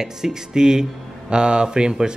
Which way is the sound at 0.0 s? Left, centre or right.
Right.